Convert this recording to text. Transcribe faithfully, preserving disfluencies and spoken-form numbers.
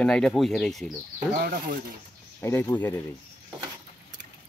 না, এটা পুঁই হেরেছিল, এটাই পুঁই হেরে।